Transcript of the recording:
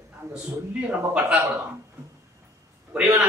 நாங்கள் சொல்லி ரொம்ப பற்றாக்குறை தான், குறைவான.